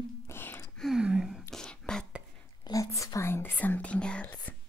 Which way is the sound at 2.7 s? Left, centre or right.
Centre.